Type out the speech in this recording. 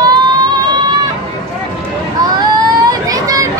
Oh, this is